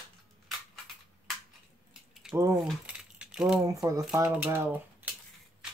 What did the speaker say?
Boom. Boom for the final battle.